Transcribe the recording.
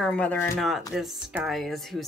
Whether or not this guy is who